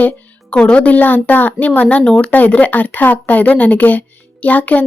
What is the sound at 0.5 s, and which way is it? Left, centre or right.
Speech, centre.